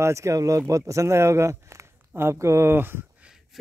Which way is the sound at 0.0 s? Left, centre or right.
Right.